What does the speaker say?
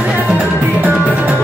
(no speech)